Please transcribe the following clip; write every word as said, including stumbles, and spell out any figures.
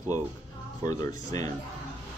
Cloak for their sin.